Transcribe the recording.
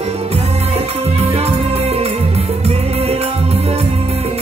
රෑ තුන් නමේ මේ රංගනේ.